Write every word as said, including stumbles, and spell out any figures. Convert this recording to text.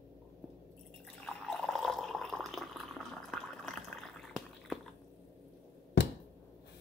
(no speech)